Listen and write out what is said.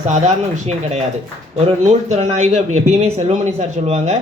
சாதாரண விஷயம் கிடையாது. ஒரு நூல் திறனாய்வு அப்படி எப்பயுமே செல்வமணி சார் சொல்லுவாங்க.